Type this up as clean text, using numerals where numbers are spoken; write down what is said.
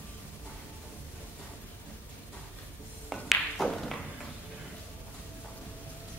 (no speech)